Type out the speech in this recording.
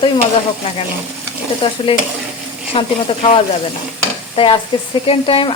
মজা হোক না কেন, এটা তো আসলে শান্তি মতো খাওয়া যাবে না। তাই আজকে সেকেন্ড টাইম।